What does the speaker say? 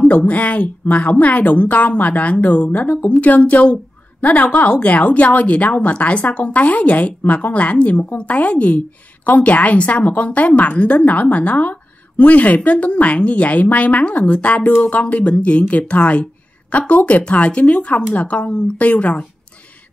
Đụng ai mà không ai đụng con, mà đoạn đường đó nó cũng trơn tru, nó đâu có ổ gà ổ voi gì đâu, mà tại sao con té vậy? Mà con làm gì mà con té gì? Con chạy làm sao mà con té mạnh đến nỗi mà nó nguy hiểm đến tính mạng như vậy? May mắn là người ta đưa con đi bệnh viện kịp thời, cấp cứu kịp thời, chứ nếu không là con tiêu rồi.